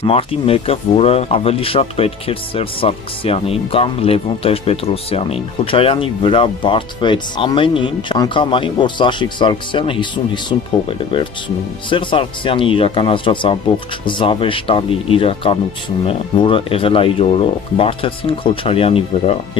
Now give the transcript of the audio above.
Մարտի 1-ը, որը ավելի շատ պետք էր Սերժ Սարգսյանին կամ Լևոն Տեր-Պետրոսյանին։ Քոչարյանի վրա բարդվեց ամեն ինչ, անգամ այն, որ Սաշիկ Սարգսյանը 50-50 փող էր վերցնում։ Սերժ Սարգսյանի իրականացրած ամբողջ զավեշտալի իրականությունը, որը եղել է իր օրոք, բարդեցին Քոչարյանի վրա։